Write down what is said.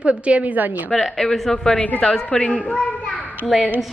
Put jammies on you. But it was so funny because I was putting Landon's